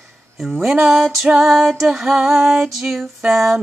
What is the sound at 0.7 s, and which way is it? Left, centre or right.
Music, centre.